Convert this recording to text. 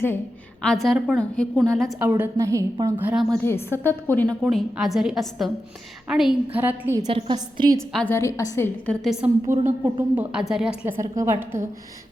आजारपण हे कुणालाच आवडत नाही, पण घरामध्ये सतत कोणी ना कोणी आजारी असतं आणि घरातली जर का स्त्रीच आजारी असेल तर ते संपूर्ण कुटुंब आजारी असल्यासारखं वाटतं.